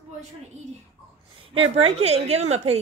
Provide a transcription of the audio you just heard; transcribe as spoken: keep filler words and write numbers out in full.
Boy's trying to eat it. Here, break it and give him a piece.